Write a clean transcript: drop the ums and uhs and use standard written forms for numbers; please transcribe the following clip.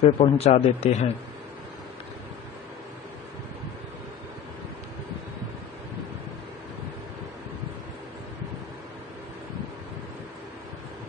पे पहुंचा देते हैं।